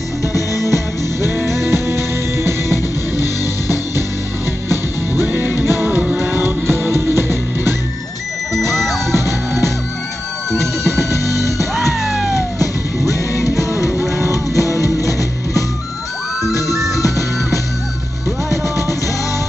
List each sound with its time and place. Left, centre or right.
0.3 s music: left
1.3 s music: right
2.7 s music: left
4.6 s music: right
8.5 s music: centre
10.5 s music: centre
11.1 s music: left
11.7 s music: centre
12.4 s music: left
18.5 s music: left